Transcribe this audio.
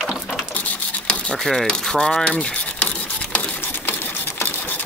Okay, primed.